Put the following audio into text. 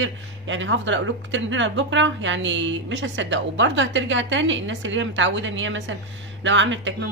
يعني هفضل أقول لكم كتير من هنا لبكرة، يعني مش هتصدقوا. برضه هترجع تاني الناس اللي هي متعوده ان هي مثلا لو عملت تكميم.